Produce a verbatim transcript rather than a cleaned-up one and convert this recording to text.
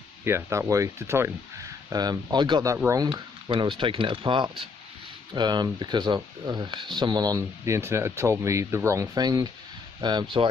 Yeah, that way to tighten. Um, I got that wrong when I was taking it apart, um, because I, uh, someone on the internet had told me the wrong thing. Um, so I